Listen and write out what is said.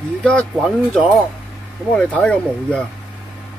而家滾咗，咁我哋睇個模樣。